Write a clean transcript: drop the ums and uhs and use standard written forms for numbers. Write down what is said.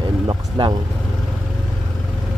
NMAX lang.